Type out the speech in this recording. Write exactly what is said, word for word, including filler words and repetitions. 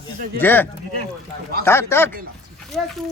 जे टाक टाक.